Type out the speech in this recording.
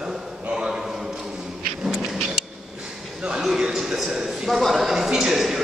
No, no, è lui che è la citazione del film. Ma guarda, è difficile scrivere.